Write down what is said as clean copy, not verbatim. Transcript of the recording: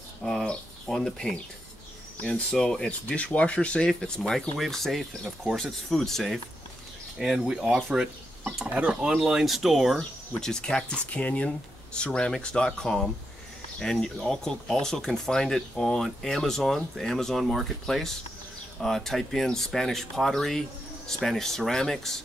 on the paint. And so it's dishwasher safe, it's microwave safe, and of course it's food safe. And we offer it at our online store, which is cactuscanyonceramics.com. And you also can find it on Amazon, the Amazon Marketplace. Type in Spanish pottery, Spanish ceramics.